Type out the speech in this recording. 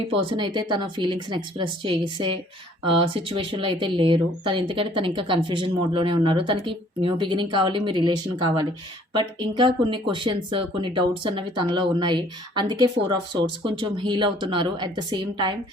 మీ person అయితే తన ఫీలింగ్స్ని ఎక్స్ప్రెస్ చేసే సిచ్యువేషన్లో అయితే లేరు. తను ఎందుకంటే తను ఇంకా కన్ఫ్యూజన్ మోడ్లోనే ఉన్నారు. తనకి న్యూ బిగినింగ్ కావాలి, మీ రిలేషన్ కావాలి. బట్ ఇంకా కొన్ని క్వశ్చన్స్, కొన్ని డౌట్స్ అన్నవి తనలో ఉన్నాయి. అందుకే four of swords కొంచెం హీల్ అవుతున్నారు. At the same time.